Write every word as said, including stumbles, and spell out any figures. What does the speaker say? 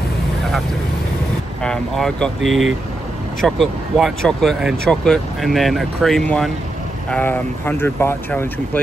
I have to be. Um, I got the chocolate, white chocolate and chocolate, and then a cream one. Um, one hundred baht challenge complete.